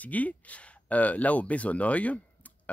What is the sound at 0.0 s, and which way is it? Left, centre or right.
Speech, left.